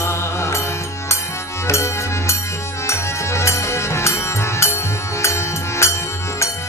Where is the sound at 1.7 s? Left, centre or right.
Left.